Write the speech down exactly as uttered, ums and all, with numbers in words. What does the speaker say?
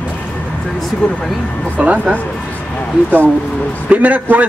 Segura pra mim, vou falar, tá? Então, primeira coisa.